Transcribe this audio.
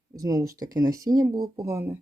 Знову ж таки, насіння було погане.